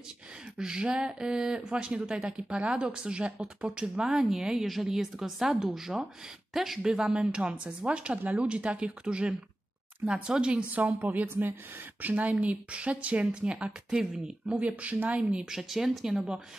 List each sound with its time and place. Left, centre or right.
0.6 s a woman's voice: centre
10.7 s a woman's voice: right; by 14.3 s centre
14.5 s a woman's voice: right
15.4 s speech: centre